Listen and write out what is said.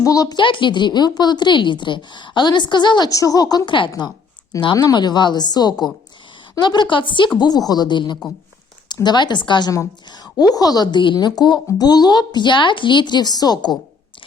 Було 5 літрів і випили 3 літри, але не сказала, чого конкретно. Нам намалювали соку. Наприклад, сік був у холодильнику. Давайте скажемо: у холодильнику було 5 літрів соку.